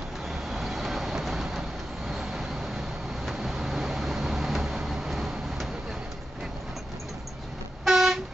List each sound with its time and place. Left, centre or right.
0.3 s vehicle: centre
7.8 s vehicle: centre